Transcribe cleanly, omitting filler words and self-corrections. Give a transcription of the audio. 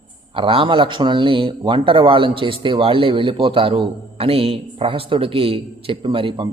రామలక్ష్మణుల్ని ఒంటరి వాళ్ళని చేస్తే వాళ్లే వెళ్ళిపోతారు అని ప్రహస్తుడికి చెప్పి మరీ.